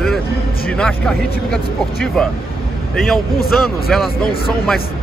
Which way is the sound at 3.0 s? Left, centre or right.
Centre.